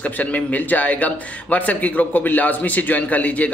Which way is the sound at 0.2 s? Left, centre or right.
Left.